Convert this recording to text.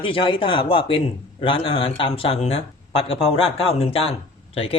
ที่ใช้ถ้าหากว่าเป็นร้านอาหารตามสั่งนะผัดกะเพราราดข้าว1จานใส่แค่